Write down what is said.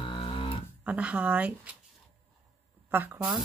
on a high back one.